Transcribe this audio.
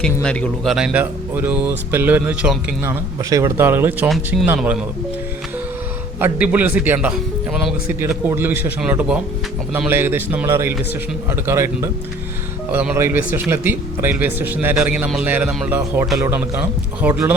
King എന്നായിരിക്കുള്ളൂ. കാരണം അതിന്റെ ഒരു സ്പെല്ല് വരുന്നത് ചോങ് കിങ് എന്നാണ്. പക്ഷേ ഇവിടുത്തെ ആളുകൾ ചോങ് ചിങ് എന്നാണ് പറയുന്നത്. അടിപൊളി ഒരു സിറ്റിയാണ്. അപ്പോൾ നമുക്ക് സിറ്റിയുടെ കൂടുതൽ വിശേഷങ്ങളിലോട്ട് പോകാം. അപ്പോൾ നമ്മൾ ഏകദേശം നമ്മളെ റെയിൽവേ സ്റ്റേഷൻ അടുക്കാറായിട്ടുണ്ട്. അപ്പോൾ നമ്മൾ റെയിൽവേ സ്റ്റേഷനിലെത്തി. റെയിൽവേ സ്റ്റേഷൻ നേരെ ഇറങ്ങി നമ്മൾ നേരെ നമ്മളുടെ ഹോട്ടലിലോട്ട് നടക്കുകയാണ്. ഹോട്ടലിലോട്ട്.